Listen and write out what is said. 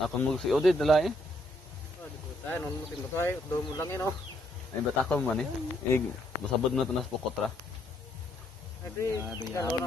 Akon mag-COD dala eh. Oh, di puta, non mo timbasay, do mo lang eh, no. Ay, batakon man eh. Eh, masabod na to na sa pukot ra. Ay, di, dalo.